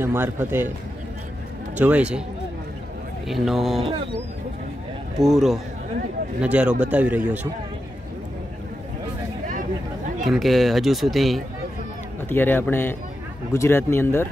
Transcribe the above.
મારફતે જવાય છે એનો પૂરો નજારો બતાવી રહ્યો છું. કેમ કે હજુ સુધી અત્યારે આપણે ગુજરાતની અંદર.